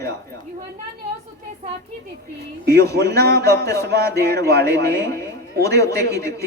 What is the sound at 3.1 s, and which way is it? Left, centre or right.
Speech, right.